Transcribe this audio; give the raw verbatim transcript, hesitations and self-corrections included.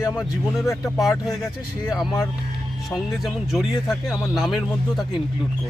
আমার জীবনেরও একটা পার্ট হয়ে গেছে। সে আমার সঙ্গে যেমন জড়িয়ে থাকে, আমার নামের মধ্যেও তাকে ইনক্লুড করব।